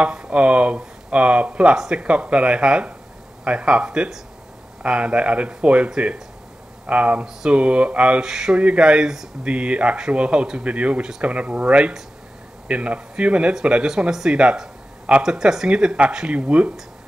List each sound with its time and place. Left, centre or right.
0.0 s speech: centre